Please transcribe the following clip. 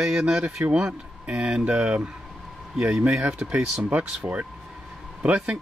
In that if you want, and yeah, you may have to pay some bucks for it. But I think